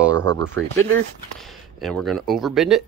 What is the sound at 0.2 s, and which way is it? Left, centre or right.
Speech, centre.